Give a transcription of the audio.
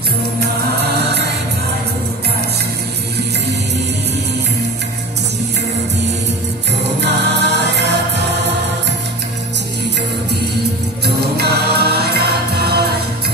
তোমায় ভালোবাসি। চিরদিন তোমার আকাশ, চিরদিন তোমার আকাশ।